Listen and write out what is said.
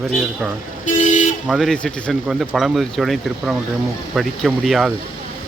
இருக்கும். மதுரை சிட்டிசனுக்கு வந்து பழமுதிர்ச்சோலையும் திருப்பரங்குன்றமும் படிக்க முடியாது.